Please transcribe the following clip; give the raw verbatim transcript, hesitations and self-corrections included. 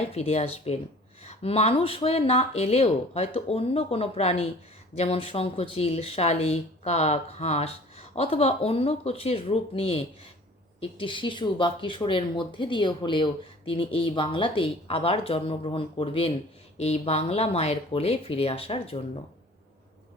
ফিরে আসবেন। মানুষ হয়ে না এলেও হয়তো অন্য কোনো প্রাণী, যেমন শঙ্খচিল, শালিক, কাক, হাঁস অথবা অন্য কিছুর রূপ নিয়ে একটি শিশু বা কিশোরের মধ্যে দিয়ে হলেও তিনি এই বাংলাতেই আবার জন্মগ্রহণ করবেন, এই বাংলা মায়ের কোলে ফিরে আসার জন্য।